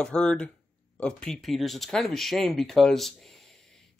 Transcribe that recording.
I've heard of Pete Peters. It's kind of a shame because